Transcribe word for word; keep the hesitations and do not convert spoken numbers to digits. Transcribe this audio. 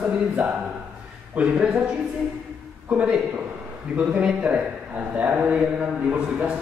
Stabilizzarvi. Questi tre esercizi, come detto, li potete mettere al termine dei, dei vostri classici.